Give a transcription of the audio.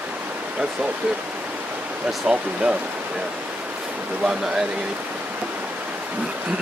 That's salt too. That's salty enough. Yeah. That's why I'm not adding any.